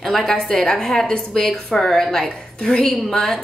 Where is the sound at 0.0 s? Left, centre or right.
Centre.